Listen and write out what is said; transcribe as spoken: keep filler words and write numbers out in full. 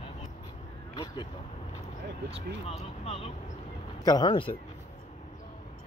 Look good though. Hey, good speed. Come on, Luke. Come on, Luke. Gotta harness it.